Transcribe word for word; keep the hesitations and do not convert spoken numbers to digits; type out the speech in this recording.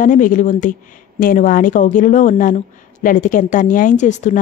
మిగిలి ఉంది. నేను వాణి కౌగిలిలో ఉన్నాను. లలితకి ఎంత అన్యాయం చేస్తున్నా.